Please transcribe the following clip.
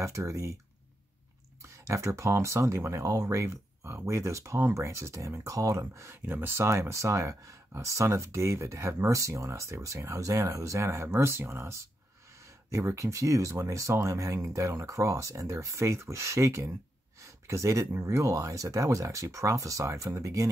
After Palm Sunday, when they all waved those palm branches to him and called him, Messiah, Messiah, Son of David, have mercy on us. They were saying, Hosanna, Hosanna, have mercy on us. They were confused when they saw him hanging dead on a cross, and their faith was shaken because they didn't realize that that was actually prophesied from the beginning.